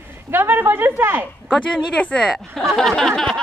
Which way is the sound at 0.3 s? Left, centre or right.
Right.